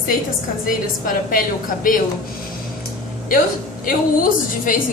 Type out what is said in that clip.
Receitas caseiras para pele ou cabelo. Eu uso de vez